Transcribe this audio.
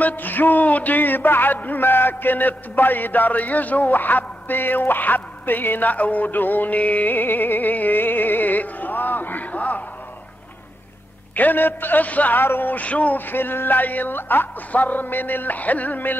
جودي بعد ما كنت بيدر يجو حبي وحبي نقودوني. كنت اسهر وشوف الليل أقصر من الحلم.